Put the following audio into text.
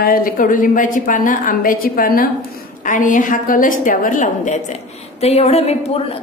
कडुलिंबाची पानं, आंब्याची पानं आणि हा कलश त्यावर लावून द्यायचा आहे. तर एवढं मी पूर्ण.